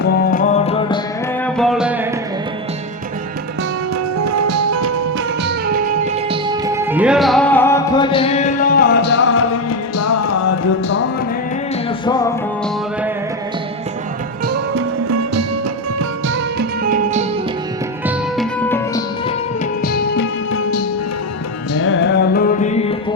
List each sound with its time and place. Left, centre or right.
0.0 s music: left
1.5 s music: centre
4.2 s music: right
5.4 s music: right; by 10.5 s left
11.9 s music: centre
15.0 s music: right
16.0 s music: right
18.0 s music: centre
19.8 s music: left
20.5 s music: left